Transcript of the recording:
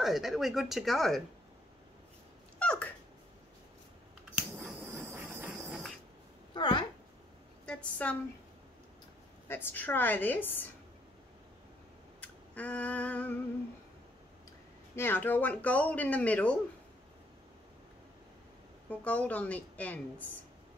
Maybe we're good to go. Look. All right. Let's try this. Now, do I want gold in the middle or gold on the ends?